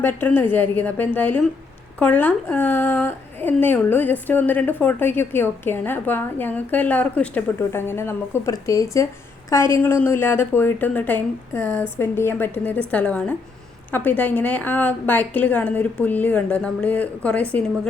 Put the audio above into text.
Better എന്ന് വിചാരിക്കുന്നു. അപ്പോൾ എന്തായാലും കൊള്ളാം എന്നേ ഉള്ളൂ. ജസ്റ്റ് ഒന്ന് രണ്ട് ഫോട്ടോയ്ക്കൊക്കെ ഓക്കെയാണ്. അപ്പോൾ ഞങ്ങൾക്ക് എല്ലാവർക്കും ഇഷ്ടപ്പെട്ടു കേട്ടോ. അങ്ങനെ നമുക്ക് പ്രത്യേകിച്ച് കാര്യങ്ങളൊന്നുമില്ലാതെ പോയിട്ടൊന്ന് ടൈം സ്പെൻഡ് ചെയ്യാൻ പറ്റുന്നൊരു സ്ഥലമാണ്. അപ്പോൾ ഇതാ ഇങ്ങനെ ആ ബാക്കിൽ കാണുന്നൊരു പുല്ല് കണ്ടോ, നമ്മൾ കുറേ സിനിമകൾ.